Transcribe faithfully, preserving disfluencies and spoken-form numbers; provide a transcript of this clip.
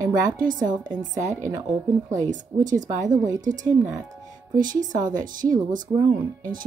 And wrapped herself and sat in an open place, which is by the way to Timnath. For she saw that Shelah was grown, and she